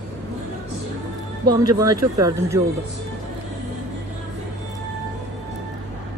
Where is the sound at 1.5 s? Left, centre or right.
Centre.